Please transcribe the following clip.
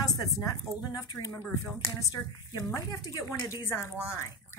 House that's not old enough to remember a film canister, you might have to get one of these online.